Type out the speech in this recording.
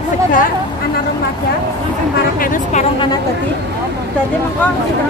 Sega ana rong wadah, separuh kene separuh kana dadi mengko.